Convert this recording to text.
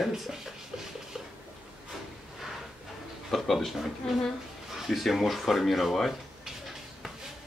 Подкладочный материал. Ты себе можешь формировать.